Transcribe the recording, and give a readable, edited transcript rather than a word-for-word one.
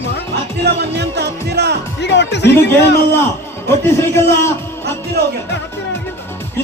ಹತ್ತಿರ ಬನ್ನಿ ಅಂತ, ಹತ್ತಿರ. ಈಗ ಹೊಟ್ಟೆ ಇದು ಗೇಮ್ ಅಲ್ಲ, ಹೊಟ್ಟಿಸ್ಲಿಕ್ಕೆಲ್ಲ. ಹತ್ತಿರ ಹೋಗಿ. ಹತ್ತಿರ ಹೋಗಿ.